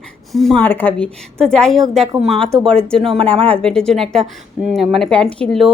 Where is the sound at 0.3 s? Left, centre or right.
Centre.